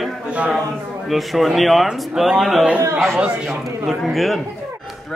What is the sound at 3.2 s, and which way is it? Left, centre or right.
Speech, centre.